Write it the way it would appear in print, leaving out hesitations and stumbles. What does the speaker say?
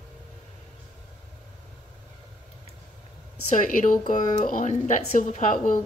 So it'll go on, that silver part will